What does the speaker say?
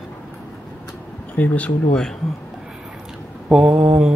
Ni bersuluh eh. Pong.